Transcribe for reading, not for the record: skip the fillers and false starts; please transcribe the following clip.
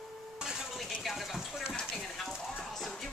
Totally geek out about Twitter hacking and how our awesome viewers.